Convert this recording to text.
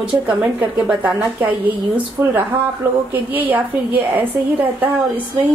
मुझे कमेंट करके बताना क्या ये यूज़फुल रहा आप लोगों के लिए या फिर ये ऐसे ही रहता है और इसमें ही।